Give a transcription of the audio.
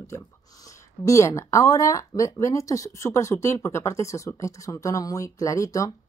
Tiempo. Bien, ahora, ven, esto es súper sutil porque aparte este es un tono muy clarito.